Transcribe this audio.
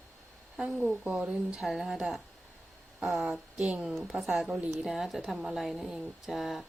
한국어를 잘하다 เก่งภาษาเกาหลีนะ จะทำอะไรนั่นเองจะ